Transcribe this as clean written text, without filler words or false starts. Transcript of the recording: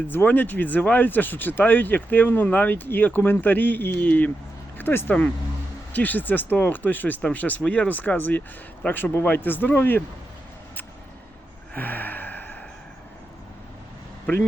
Дзвонять, відзиваються, що читають активно навіть і коментарі, і хтось там тішиться з того, хтось щось там ще своє розказує. Так що бувайте здорові. Прийміть.